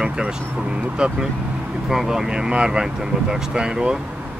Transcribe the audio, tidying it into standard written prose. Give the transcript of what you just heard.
Keveset fogunk mutatni. Itt van valamilyen márványtömb a Dachsteinról.